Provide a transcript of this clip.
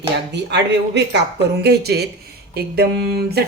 अगदी आडवे उभे काप करून घ्यायचे, एकदम.